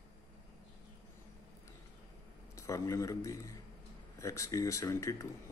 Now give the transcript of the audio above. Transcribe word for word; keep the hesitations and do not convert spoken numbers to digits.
फार्मूले में रख दीजिए, एक्स की जगह सेवेंटी टू।